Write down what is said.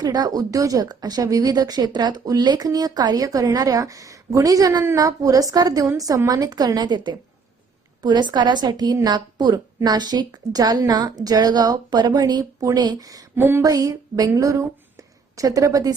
क्रीडा उद्योजक अशा विविध क्षेत्रात उल्लेखनीय कार्य करणाऱ्या गुणीजनांना पुरस्कार देऊन सन्मानित करण्यात येते. पुरस्कारासाठी नागपूर, नाशिक, जालना, जळगाव, परभणी, पुणे, मुंबई, बेंगलुरू, छत्रपती.